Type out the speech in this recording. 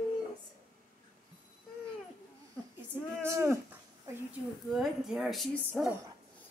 Is it itchy? Are you doing good? There, she's. Oh.